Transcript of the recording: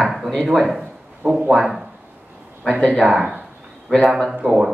ตรงนี้ด้วยทุกวัน มันจะอยากเวลามันโกรธ